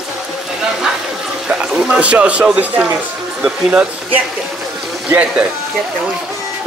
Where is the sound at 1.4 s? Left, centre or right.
Centre.